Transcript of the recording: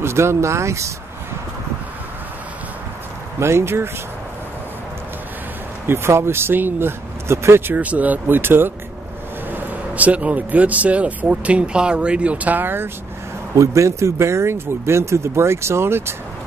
Was done nice. Mangers. You've probably seen the pictures that we took. Sitting on a good set of 14-ply radial tires. We've been through bearings. We've been through the brakes on it.